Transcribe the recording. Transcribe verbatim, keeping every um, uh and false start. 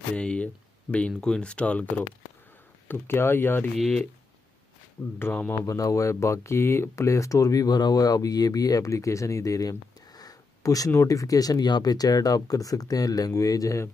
हैं ये भाई इनको इंस्टॉल करो। तो क्या यार ये ड्रामा बना हुआ है। बाकी प्ले स्टोर भी भरा हुआ है, अब ये भी एप्लीकेशन ही दे रहे हैं। पुश नोटिफिकेशन, यहाँ पे चैट आप कर सकते हैं, लैंग्वेज है।